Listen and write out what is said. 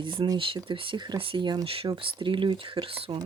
Знищити всіх росіян, що обстрілюють Херсон.